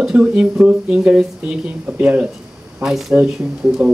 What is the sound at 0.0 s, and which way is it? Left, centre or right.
Speech, centre.